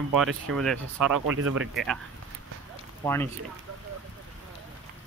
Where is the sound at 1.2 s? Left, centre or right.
Right.